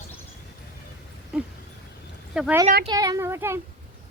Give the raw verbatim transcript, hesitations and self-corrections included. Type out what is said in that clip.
તો ભાઈ, અત્યારે અમે બધા.